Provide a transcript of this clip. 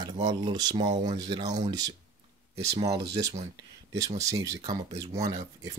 Out of all the little small ones that I own, as small as this one, this one seems to come up as one of, if